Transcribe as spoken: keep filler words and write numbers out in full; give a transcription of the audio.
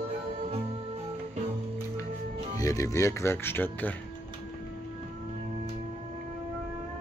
Hier die Wirkwerkstätte.